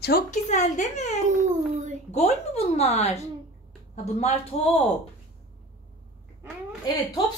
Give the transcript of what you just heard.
Çok güzel değil mi? Gol. Gol mü bunlar? Ha, bunlar top. Evet, top.